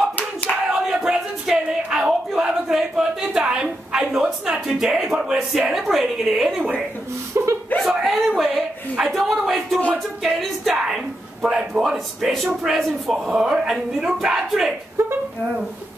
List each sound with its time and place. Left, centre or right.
0.7 s a sound: centre
5.7 s speech: centre
6.6 s speech: right
7.3 s speech: right
7.8 s a sound: centre
10.2 s music: centre
11.4 s a man's voice: centre
11.8 s speech: centre